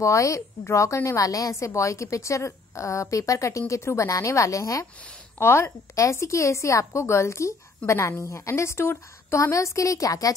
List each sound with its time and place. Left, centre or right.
0.0 s a woman's voice: left